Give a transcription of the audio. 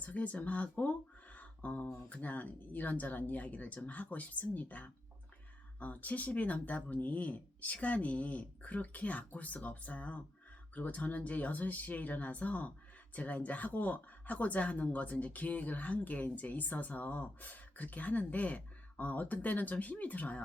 소개 좀 하고 그냥 이런저런 이야기를 좀 하고 싶습니다. 70이 넘다 보니 시간이 그렇게 아까울 수가 없어요. 그리고 저는 이제 6시에 일어나서 제가 이제 하고자 하는 것을 이제 계획을 한 게 이제 있어서 그렇게 하는데 어떤 때는 좀 힘이 들어요.